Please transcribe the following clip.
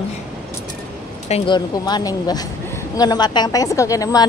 Nggonku maning, Mbah. Ngono numpak teng-teng saka kene.